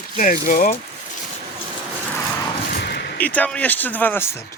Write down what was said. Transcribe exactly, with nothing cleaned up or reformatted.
Tego. I tam jeszcze dwa następne.